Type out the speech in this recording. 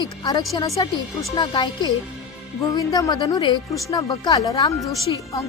आरक्षणासाठी कृष्णा गायके, गोविंद मदनुरे, कृष्णा बकाल, राम जोशी,